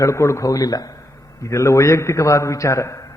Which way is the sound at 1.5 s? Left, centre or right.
Left.